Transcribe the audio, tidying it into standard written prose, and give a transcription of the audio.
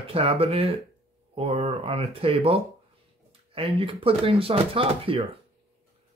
Cabinet or on a table, and you can put things on top here.